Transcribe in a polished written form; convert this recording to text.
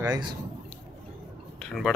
Guys, ठंड।